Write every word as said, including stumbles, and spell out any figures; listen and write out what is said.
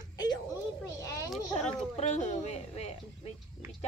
នេះពីឯនេះ ធ្វើកព្រឹសវាវាវា។